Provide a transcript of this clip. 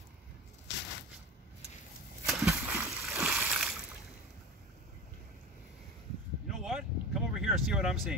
You know what? Come over here and see what I'm seeing.